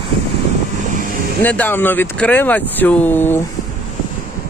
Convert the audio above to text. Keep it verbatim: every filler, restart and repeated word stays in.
Недавно відкрила цю.